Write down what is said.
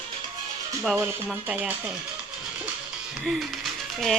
Bawal kumanta yata eh. Kaya